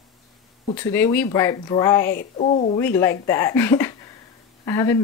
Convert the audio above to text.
Today we bright bright. Oh, we like that. I haven't